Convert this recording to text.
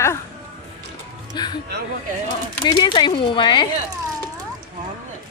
เอาพวกแก มีที่ใส่หูไหม เนี่ย พร้อมเนี่ย